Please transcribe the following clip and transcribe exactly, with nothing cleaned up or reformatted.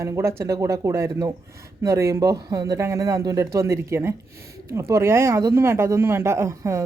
കൂടെ അച്ഛന്റെ കൂടെ കൂടായിരുന്നു എന്ന് പറയുമ്പോൾ, എന്നിട്ട് അങ്ങനെ നന്ദുവിന്റെ അടുത്ത് വന്നിരിക്കുകയാണ്. അപ്പോൾ പറയാ, അതൊന്നും വേണ്ട, അതൊന്നും വേണ്ട.